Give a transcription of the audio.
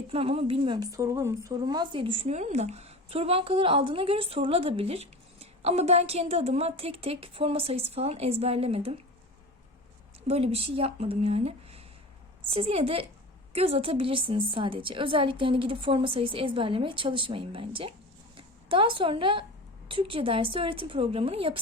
Etmem ama bilmiyorum sorulur mu sorulmaz diye düşünüyorum da soru bankaları aldığına göre sorulabilir. Ama ben kendi adıma tek tek forma sayısı falan ezberlemedim. Böyle bir şey yapmadım yani. Siz yine de göz atabilirsiniz sadece. Özellikle hani gidip forma sayısı ezberlemeye çalışmayın bence. Daha sonra Türkçe dersi öğretim programının yapısı.